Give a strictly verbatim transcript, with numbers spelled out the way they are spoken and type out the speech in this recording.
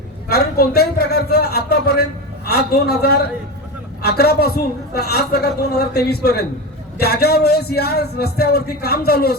कारण कोणत्याही प्रकारचं आतापर्यंत आज दोन हजार अकरा पासून तर आज तक दोन हजार तेवीस पर्यंत ज्या ज्या वेळेस या रस्त्यावरती काम चालू.